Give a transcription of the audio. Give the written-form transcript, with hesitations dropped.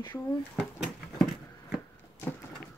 Sure.